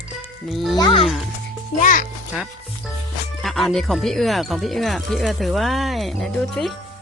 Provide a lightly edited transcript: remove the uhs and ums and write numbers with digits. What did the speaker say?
นี่ ย่า ครับ อ่ะอันนี้ของพี่เอื้อของพี่เอื้อ พี่เอื้อถือไว้ไหนดูสิ